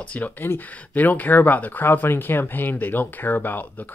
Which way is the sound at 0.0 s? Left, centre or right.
Centre.